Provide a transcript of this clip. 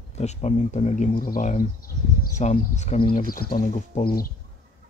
Też pamiętam, jak je murowałem sam z kamienia wykopanego w polu.